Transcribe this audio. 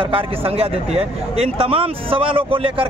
सरकार की संज्ञा देती है। इन तमाम सवालों को लेकर।